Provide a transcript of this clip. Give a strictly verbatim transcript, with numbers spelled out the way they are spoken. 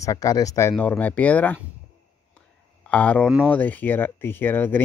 Sacar esta enorme piedra. I don't know, dijera, dijera el gringo.